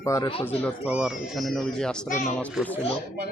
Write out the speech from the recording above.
পাহাড়ে ফজিলত পাওয়ার। এখানে নবীজি আসরের নামাজ পড়ছিল।